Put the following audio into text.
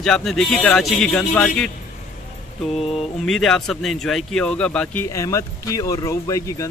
आपने देखी कराची की गन्स मार्केट, तो उम्मीद है आप सबने एंजॉय किया होगा। बाकी अहमद की और रऊफ भाई की गन।